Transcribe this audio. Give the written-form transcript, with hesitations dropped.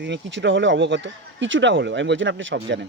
তিনি কিছুটা হলেও অবগত, কিছুটা হলেও, আমি বলছি না আপনি সব জানেন।